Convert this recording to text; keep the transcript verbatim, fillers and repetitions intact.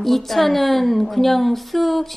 이 차는 그냥 쓱.